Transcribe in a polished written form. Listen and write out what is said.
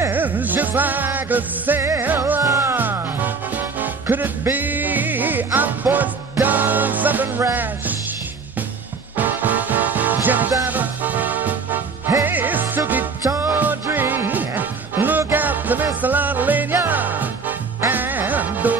Just like a sailor. Could it be our boy's done something rash? Jim Diver, hey, Suki Tawdry, look out to Mr. Lionel and